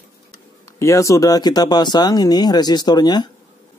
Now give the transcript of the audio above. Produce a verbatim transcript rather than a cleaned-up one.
Ya, sudah kita pasang ini resistornya.